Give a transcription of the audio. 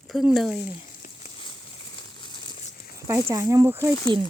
ผึ้งเนยนี่ ไปจ้ะ ยังบ่เคยกิน